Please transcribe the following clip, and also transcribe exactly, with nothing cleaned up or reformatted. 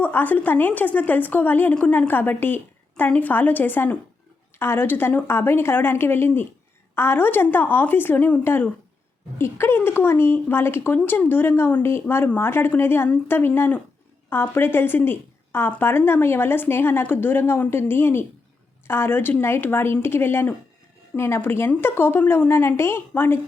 అసలు తనేం చేస్తుందో తెలుసుకోవాలి అనుకున్నాను కాబట్టి తనని ఫాలో చేశాను. ఆ రోజు తను అభయ్ని కలవడానికి వెళ్ళింది. ఆ రోజంతా ఆఫీస్లోనే ఉంటారు, ఇక్కడ ఎందుకు అని వాళ్ళకి కొంచెం దూరంగా ఉండి వారు మాట్లాడుకునేది అంతా విన్నాను. అప్పుడే తెలిసింది ఆ పరంధామయ్య వల్ల స్నేహ నాకు దూరంగా ఉంటుంది అని. ఆ రోజు నైట్ వాడి ఇంటికి వెళ్ళాను. నేను అప్పుడు ఎంత కోపంలో ఉన్నానంటే వాడిని.